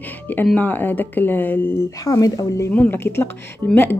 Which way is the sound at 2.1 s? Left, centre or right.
Left.